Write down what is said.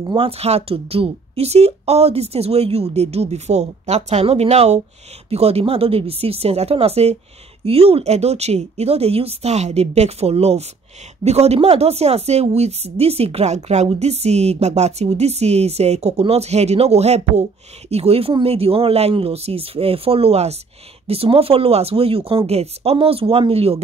Want her to do. You see all these things where you they do before that time, not be now, because the man don't they receive sense. I told her say Yul Edochie, he don't they use style, they beg for love, because the man don't see and say with this gra gra, with this gbagbati, with this coconut head, e no go help oh. E go even make the online losses, followers, the small followers where you can't get almost 1 million.